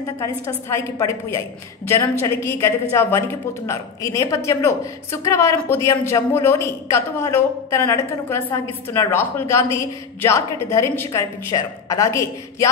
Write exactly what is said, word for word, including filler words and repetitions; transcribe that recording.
కనిష్ట స్థాయికి పడిపోయాయి. జనం చలికి గజగజ వణికిపోతున్నారు. ఈ నేపథ్యంలో శుక్రవారం ఉదయం జమ్మూలోని కతువాలో తన నడకను కొనసాగిస్తున్న రాహుల్ గాంధీ జాకెట్ ధరించి కనిపించారు. అలాగే.